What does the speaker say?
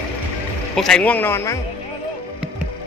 พวกใส่ง่วงนอนมั้ง